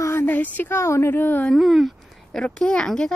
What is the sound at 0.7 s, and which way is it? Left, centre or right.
Speech, left.